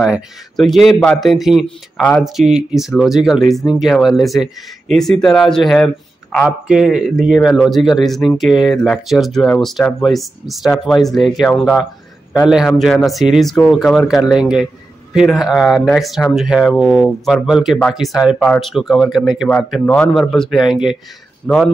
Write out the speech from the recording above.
है। तो ये बातें थी आज की इस लॉजिकल रीजनिंग के हवाले से। इसी तरह जो है आपके लिए मैं लॉजिकल रीजनिंग के लेक्चर्स जो है वो step wise लेके आऊँगा। पहले हम जो है ना सीरीज़ को कवर कर लेंगे, फिर नेक्स्ट हम जो है वो वर्बल के बाकी सारे पार्ट्स को कवर करने के बाद फिर नॉन वर्बल्स पे आएंगे। नॉन।